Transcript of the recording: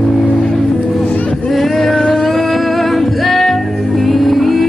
Play on, play.